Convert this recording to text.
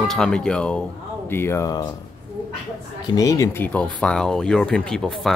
Long time ago, the Canadian people found, European people found.